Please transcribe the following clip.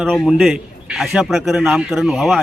मुंडे अशा प्रकारे नामकरण व्हावं.